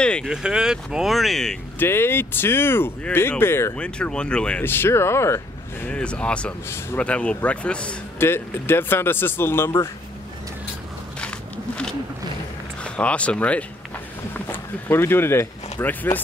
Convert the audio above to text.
Good morning. Day 2. Big Bear. Winter Wonderland. They sure are. And it is awesome. We're about to have a little breakfast. Dev found us this little number. Awesome, right? What are we doing today? Breakfast.